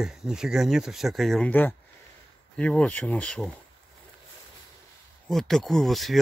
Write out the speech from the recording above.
Нифига нету, всякая ерунда. И вот что нашел. Вот такую вот.